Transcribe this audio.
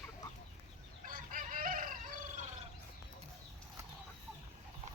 (no speech)